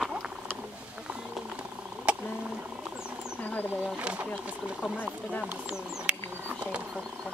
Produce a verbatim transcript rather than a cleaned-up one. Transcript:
Nej, jag hörde vad jag tänkte att det skulle komma efter den så det var ju för sent.